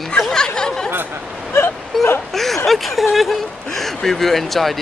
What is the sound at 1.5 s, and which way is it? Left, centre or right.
Speech, left.